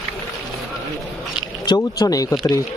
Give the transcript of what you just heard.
1431.